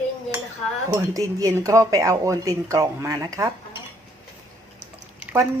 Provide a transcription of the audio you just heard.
เย็นครับ โอนตินเย็นก็ไปเอาโอนตินกล่องมานะครับ วัน